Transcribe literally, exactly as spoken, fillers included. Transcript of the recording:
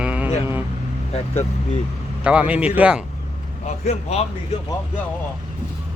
เนี่ย แต่ตึกดี แต่ว่าไม่มีเครื่อง อ๋อเครื่องพร้อมมีเครื่องพร้อมเครื่องเอาออก